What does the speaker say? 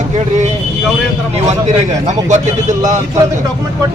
ಕೇಳ್ರಿ. ಈಗ ಅವ್ರು ಹೇಳ್ತಾರ. ನೀವು ಅಂತೀರಿ ಈಗ ನಮಗ್ ಗೊತ್ತಿದ್ದಿದ್ದಿಲ್ಲ ಅಂತ. ಡಾಕ್ಯುಮೆಂಟ್ ಕೊಟ್ಟು.